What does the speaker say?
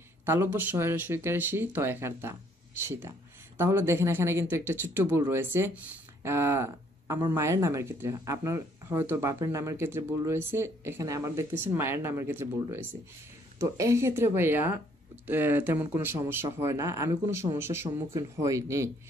তালব্য শয়কারে C তো একার তা, সীতা। তাহলে দেখেন এখানে কিন্তু একটা ছোট্ট ভুল রয়েছে আমার মায়ের নামের ক্ষেত্রে। আপনার হয়তো বাপের নামের ক্ষেত্রে ভুল রয়েছে, এখানে আমার দেখতেছেন মায়ের নামের ক্ষেত্রে ভুল রয়েছে। তো এক্ষেত্রে ভাইয়া তেমন কোনো সমস্যা হয় না, আমি কোনো সমস্যার সম্মুখীন হইনি।